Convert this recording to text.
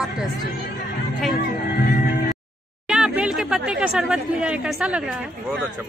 Tasty. Thank you. क्या आप bell के पत्ते का शरबत पी रहे हैं, कैसा लग रहा है? बहुत अच्छा।